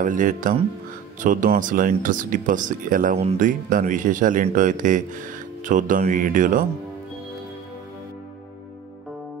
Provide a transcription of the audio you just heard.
చేద్దాం, చూద్దాం అసలు ఇంటర్సిటీ బస్సు ఎలా ఉంది, దాని విశేషాలు ఏంటో అయితే చూద్దాం ఈ వీడియోలో.